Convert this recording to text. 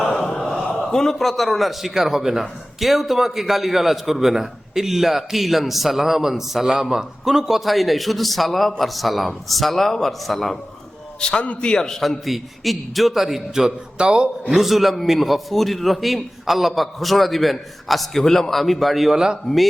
কোনো প্রতারণার শিকার হবে না, কেউ তোমাকে গালিগালাজ করবে না। ইল্লা কিলান সালামান সালামা, কোনো কথাই নাই, শুধু সালাম আর সালাম, সালাম আর সালাম, শান্তি আর শান্তি, ইজ্জত আর ইজ্জত। তাও নুজুলাম মিন গফুরির রহিম। আল্লাহ পাক ঘোষণা দিবেন, আজকে হলাম আমি বাড়িওয়ালা, মেয়ে।